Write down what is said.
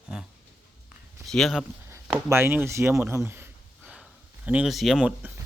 เสียครับพวกใบนี่ก็เสียหมดครับ อันนี้ก็เสียหมด